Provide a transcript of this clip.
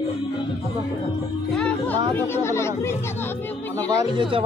ᱵᱟᱝ, ᱚᱱᱟ ᱵᱟᱨ ᱤᱭᱟᱹ ᱪᱟᱵᱟ᱾